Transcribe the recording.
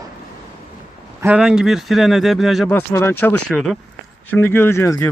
Herhangi bir frene, debriyaja basmadan çalışıyordu. Şimdi göreceğiniz gibi.